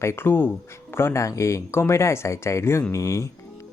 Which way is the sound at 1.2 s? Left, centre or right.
Left.